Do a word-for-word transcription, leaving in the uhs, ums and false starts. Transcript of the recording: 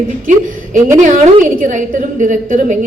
എനിക്ക് എങ്ങനെയാണോ എനിക്ക് റൈറ്ററും ഡയറക്ടറും.